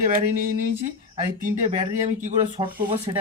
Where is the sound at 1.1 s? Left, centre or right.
Right.